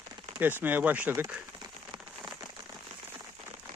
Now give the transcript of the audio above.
Kesmeye başladık.